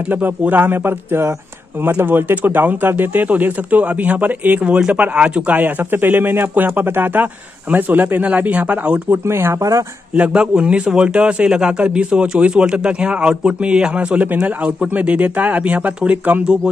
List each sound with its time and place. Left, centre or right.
0.1 s speech: right
8.4 s a man's voice: right
9.1 s speech: right
10.1 s a man's voice: right
14.2 s speech: right
14.6 s a man's voice: right